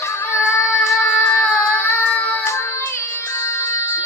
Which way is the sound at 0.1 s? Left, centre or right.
Left.